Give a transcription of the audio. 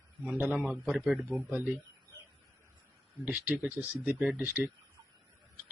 మండలం అక్బర్పేట్, భూంపల్లి, డిస్టిక్ వచ్చేసి సిద్దిపేట డిస్టిక్.